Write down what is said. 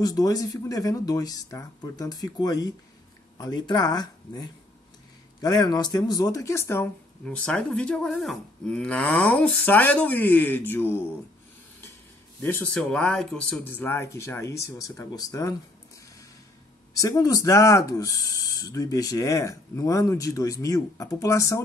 Os 2 e fico devendo 2, tá? Portanto, ficou aí a letra A, né? Galera, nós temos outra questão. Não sai do vídeo agora, não. Não saia do vídeo! Deixa o seu like ou seu dislike já aí, se você está gostando. Segundo os dados do IBGE, no ano de 2000, a população